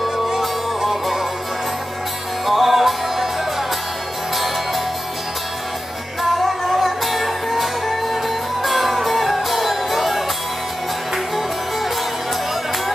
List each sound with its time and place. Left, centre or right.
0.4 s music: centre
2.4 s music: centre
6.2 s music: centre